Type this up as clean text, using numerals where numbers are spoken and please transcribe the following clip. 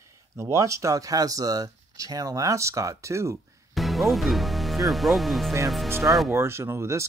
And the Watchdog has a channel mascot too, Grogu. If you're a Grogu fan from Star Wars, you'll know who this